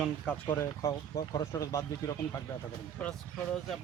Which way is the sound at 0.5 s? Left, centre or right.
Left.